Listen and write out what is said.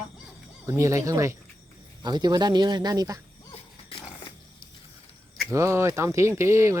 มันมีอะไรข้างใน เอาพี่ติวมาด้านนี้เลยด้านนี้ปะ เฮ้ยตอมทิ้งทิ้ง